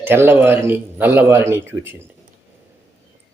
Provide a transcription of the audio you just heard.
తెల్లవారిని నల్లవారిని చూచింది.